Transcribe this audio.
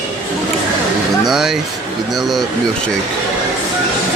With a nice vanilla milkshake.